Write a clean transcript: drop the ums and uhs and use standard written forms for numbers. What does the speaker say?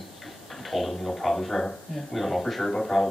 Told him, you know, probably forever. Yeah. We don't know for sure, but probably.